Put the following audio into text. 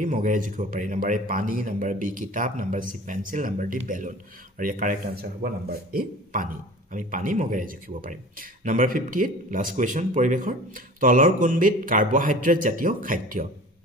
মগেৰে জুখিব পাৰি? নাম্বাৰ এ পানী, নাম্বাৰ বি কিতাপ, number C pencil, number D balloon. আৰু ইয়াৰ কাৰেক্ট আনচাৰ হ'ব নাম্বাৰ এ পানী। আমি পানী মগেৰে জুখিব পাৰিম। Number 58, last question পৰিৱেশৰ। তলৰ কোনবিধ কাৰ্বহাইড্ৰেট জাতীয় খাদ্য?